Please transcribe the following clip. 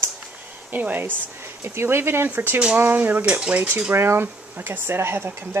Anyways, if you leave it in for too long, it'll get way too brown. Like I said, I have a convection.